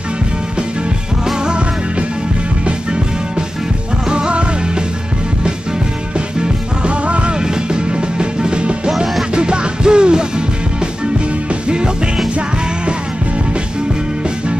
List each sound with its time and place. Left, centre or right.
1.2 s music: centre
6.1 s music: right
8.9 s music: centre
9.3 s music: right